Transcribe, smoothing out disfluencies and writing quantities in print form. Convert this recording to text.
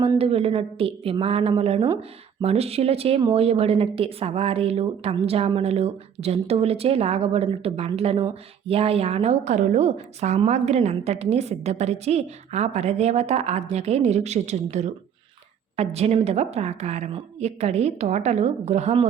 మందు వెళ్ళునట్టి విమానములను, మనుష్యులచే మోయబడినట్టి సవారీలు, టంజామణులు, జంతువులచే లాగబడినట్టు బండ్లను, యానౌకరులు సామాగ్రినంతటినీ సిద్ధపరిచి ఆ పరదేవత ఆజ్ఞకై నిరీక్షించుదురు. 18వ ప్రాకారము. ఇక్కడి తోటలు, గృహములు.